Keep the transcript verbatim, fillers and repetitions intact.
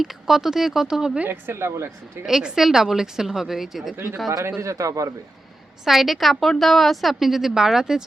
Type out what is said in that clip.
কত থেকে কত হবে? XL double XL, ঠিক আছে? XL double XL হবে। এই যে দেখুন কাজ বাড়ায় নিতে যেতে পারবে। সাইডে কাপড় দেওয়া আছে, আপনি যদি বাড়াতে।